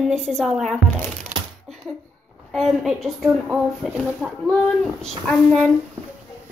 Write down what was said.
And this is all I have had out. It just don't all fit in my packed lunch, and then.